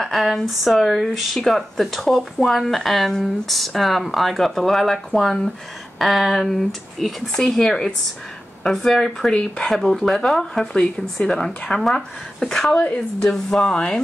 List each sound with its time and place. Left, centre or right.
0.0 s speech: centre
12.8 s speech: left
13.3 s speech: centre